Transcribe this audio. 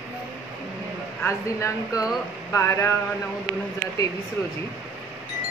आज दिनांक 12/9/2023 रोजी.